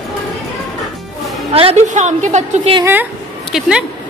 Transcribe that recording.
और अभी शाम के बज चुके हैं कितने?